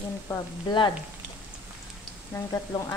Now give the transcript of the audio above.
Yun pa, blood ng tatlong.